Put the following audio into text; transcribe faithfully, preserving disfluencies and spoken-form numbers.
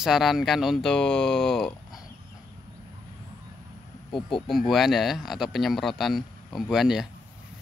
Sarankan untuk pupuk pembuahan ya, atau penyemprotan pembuahan ya.